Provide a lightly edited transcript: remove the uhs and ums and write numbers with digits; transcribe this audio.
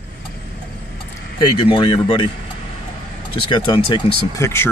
Hey, good morning, everybody. Just got done taking some pictures.